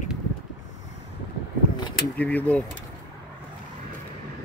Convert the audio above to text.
Let me give you a little.